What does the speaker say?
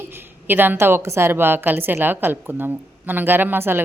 ఇదంతా ఒక్కసారి బాగా కలిసేలాగా కలుపుకుందాము. మనం గరం మసాలా.